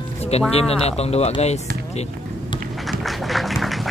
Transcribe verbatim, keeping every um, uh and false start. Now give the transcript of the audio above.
Second game na niya atong duwa guys. Okay.